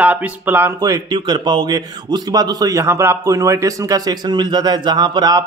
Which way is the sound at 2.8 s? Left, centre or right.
Right.